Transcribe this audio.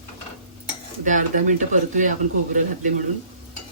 उद्या अर्धा मिनटं परतूया आपण खोबरं घातले म्हणून.